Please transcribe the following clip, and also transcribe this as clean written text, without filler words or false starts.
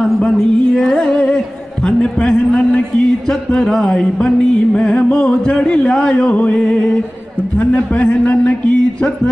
बनी ए, थन पहनन की चतराई बनी मैं मोजड़ी लायो ए, धन पहनन की।